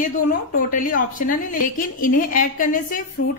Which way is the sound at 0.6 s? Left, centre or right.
Left.